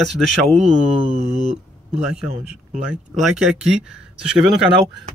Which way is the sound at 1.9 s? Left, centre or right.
Centre.